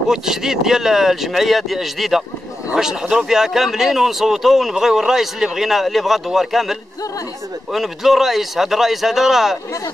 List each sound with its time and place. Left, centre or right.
0.1 s speech: centre